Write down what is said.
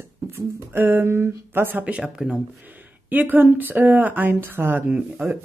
Was habe ich abgenommen? Ihr könnt eintragen.